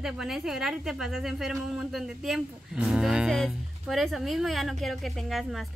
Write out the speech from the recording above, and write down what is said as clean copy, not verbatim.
Te pones a llorar y te pasas enfermo un montón de tiempo. Entonces, por eso mismo ya no quiero que tengas más.